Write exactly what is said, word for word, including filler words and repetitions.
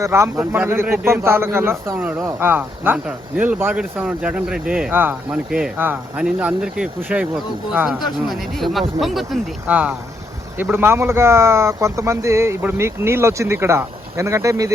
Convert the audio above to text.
రామకుప్పం మనం ఇది కుప్పం తాలూకాలో ఇస్తా ఉన్నాడు ఆ, నా? అంట. నీళ్ళు బాగా ఇస్తా ఉన్నాడు జగన్ రెడ్డి ఆ. మనకి ఆ. అని అందరికీ ఖుషి అయిపోతుంది. సంతోషం అనేది మాకు పొంగుతుంది. ఆ. ఇప్పుడు మామూలుగా కొంతమంది ఇప్పుడు మీకు నీళ్ళు వచ్చింది ఇక్కడ, ఎందుకంటే మీది.